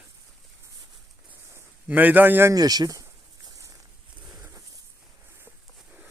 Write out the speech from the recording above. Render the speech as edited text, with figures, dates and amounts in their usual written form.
Meydan yemyeşil.